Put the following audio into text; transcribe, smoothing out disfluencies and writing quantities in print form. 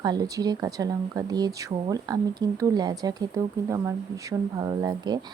কালো জিরে কাঁচা লঙ্কা দিয়ে ঝোল। আমি কিন্তু লেজা খেতেও কিন্তু আমার ভীষণ ভালো লাগে।